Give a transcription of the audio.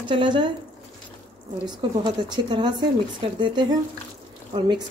चला जाए। और इसको बहुत अच्छी तरह से मिक्स कर देते हैं। और मिक्स।